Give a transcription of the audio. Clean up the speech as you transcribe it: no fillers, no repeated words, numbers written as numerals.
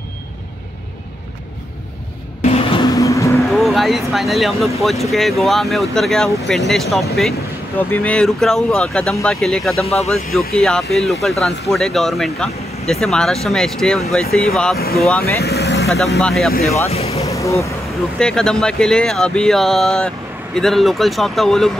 तो guys finally हम लोग पहुंच चुके हैं गोवा में, उतर गया हूँ पेंडे स्टॉप पे। तो अभी मैं रुक रहा हूँ कदम्बा के लिए, कदम्बा बस जो कि यहाँ पे लोकल ट्रांसपोर्ट है गवर्नमेंट का, जैसे महाराष्ट्र में ST है वैसे ही वहाँ गोवा में कदम्बा है अपने पास। तो रुकते हैं कदम्बा के लिए। अभी इधर लोकल शॉप था, वो लोग।